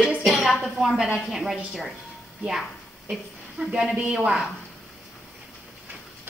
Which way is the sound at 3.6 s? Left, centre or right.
Centre.